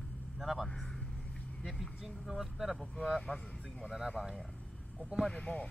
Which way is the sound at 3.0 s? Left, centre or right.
Centre.